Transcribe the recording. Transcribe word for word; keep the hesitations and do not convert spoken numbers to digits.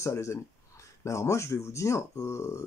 Ça, les amis. Mais alors moi, je vais vous dire, euh,